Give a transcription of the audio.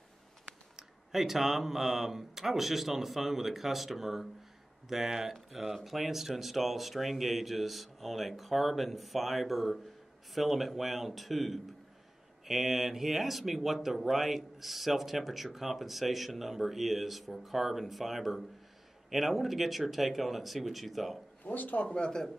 Hey Tom, I was just on the phone with a customer that plans to install strain gauges on a carbon fiber filament wound tube. And he asked me what the right self-temperature compensation number is for carbon fiber. And I wanted to get your take on it and see what you thought. Let's talk about that.